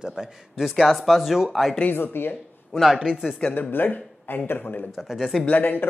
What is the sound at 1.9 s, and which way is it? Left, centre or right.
Speech, left.